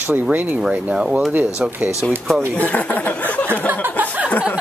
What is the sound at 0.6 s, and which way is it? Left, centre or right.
Speech, centre.